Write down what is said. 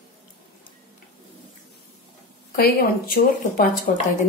ಕೈಗೆ ಒಂಚೂರು ತುಪ್ಪ ಹಚ್ಕೊಳ್ತಾ ಇದ್ದೀನಿ.